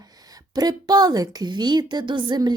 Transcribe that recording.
Припали квіти до землі.